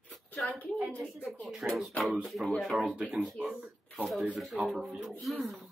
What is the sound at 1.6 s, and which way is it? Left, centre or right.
Speech, right.